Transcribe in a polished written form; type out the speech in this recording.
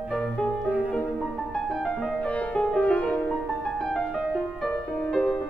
(no speech)